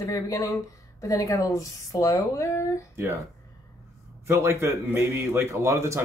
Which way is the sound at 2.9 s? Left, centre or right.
Right.